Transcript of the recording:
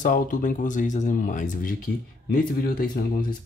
Pessoal, tudo bem com vocês? Fazendo mais um vídeo aqui. Nesse vídeo eu estou ensinando como vocês